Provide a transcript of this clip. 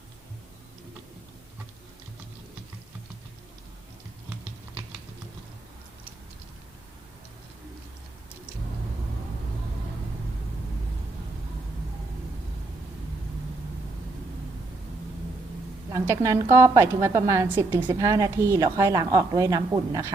หลังจากนั้นก็ปล่อยทิ้งไว้ประมาณ 10-15 นาทีแล้วค่อยล้างออกด้วยน้ำอุ่นนะคะ